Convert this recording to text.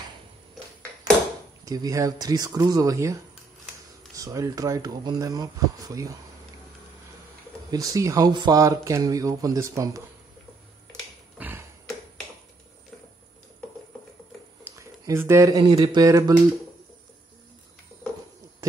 Okay, we have three screws over here, so I'll try to open them up for you. We'll see how far can we open this pump. Is there any repairable